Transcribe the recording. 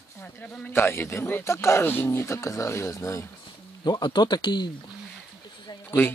Та гиби. Ну, так кажуть, мені так казали, я знаю. Ну, а то такий. Такий.